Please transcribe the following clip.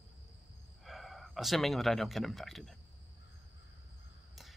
Assuming that I don't get infected.